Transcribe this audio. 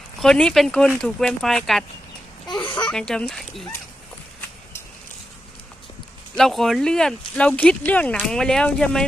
คนนี้เป็นคนถูกแวมไพร์กัด ยังจำได้อีก เราขอเลื่อน เราคิดเรื่องหนังไว้แล้วใช่ไหม